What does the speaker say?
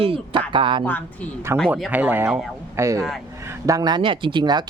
จัดการ ความถี่ ทั้งหมดให้แล้ว เออ ใช่ ดังนั้นเนี่ยจริง ๆ แล้ว